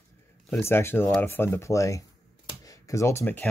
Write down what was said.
But it's actually a lot of fun to play because Ultimate